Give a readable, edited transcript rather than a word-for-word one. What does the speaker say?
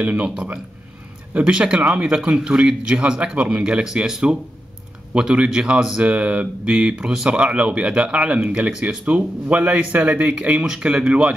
لل Note. طبعا بشكل عام إذا كنت تريد جهاز أكبر من Galaxy S2 وتريد جهاز ب processor أعلى وباداء أعلى من Galaxy S2 وليس لديك اي مشكلة بالواجهه.